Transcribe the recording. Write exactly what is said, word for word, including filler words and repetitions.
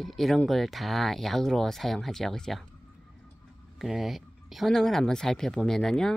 이런 걸 다 약으로 사용하죠. 그죠? 그래, 효능을 한번 살펴보면은요.